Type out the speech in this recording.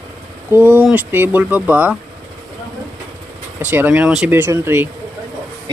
Kung stable pa ba. Kasi alam niyo naman si version 3.